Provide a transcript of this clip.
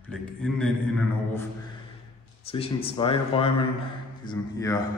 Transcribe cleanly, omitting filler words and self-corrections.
Blick in den Innenhof zwischen zwei Räumen, diesem hier.